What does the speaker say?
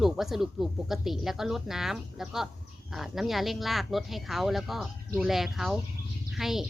ลูกวัสดุปลูกปกติ แล้วก็รดน้ำแล้วก็ น้ำยาเร่งรากลดให้เขาแล้วก็ดูแลเขาให้